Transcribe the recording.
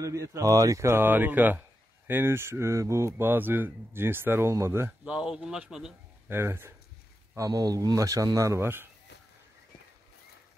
Harika harika. Henüz bu bazı cinsler olmadı. Daha olgunlaşmadı. Evet. Ama olgunlaşanlar var.